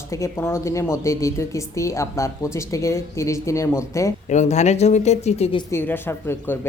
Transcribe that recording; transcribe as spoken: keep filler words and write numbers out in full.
থেকে পনেরো দিনের মধ্যে, দ্বিতীয় কিস্তি আপনার পঁচিশ থেকে তিরিশ দিনের মধ্যে এবং ধানের জমিতে তৃতীয় কিস্তি ইউরিয়া সার প্রয়োগ করবে।